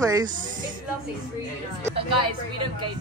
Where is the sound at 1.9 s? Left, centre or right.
Centre.